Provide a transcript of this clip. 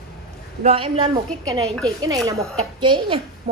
Rồi em lên một cái này anh chị, cái này là một cặp chế nha.